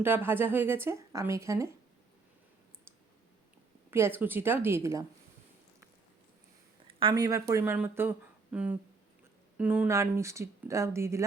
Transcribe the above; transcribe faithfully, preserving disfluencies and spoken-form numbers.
ভাজা হয়ে গেছে, আমি এখানে পেঁয়াজ কুচিটাও দিয়ে দিলাম। আমি এবার পরিমাণ মতো নুন আর মিষ্টিটাও দিয়ে দিলাম।